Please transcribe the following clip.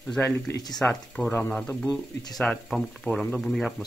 Özellikle 2 saatlik programlarda, bu 2 saat pamuklu programda bunu yapmasın.